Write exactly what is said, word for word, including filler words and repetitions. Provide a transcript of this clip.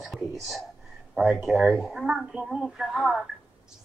Cookies. Right, Carrie? Monkey needs a hug.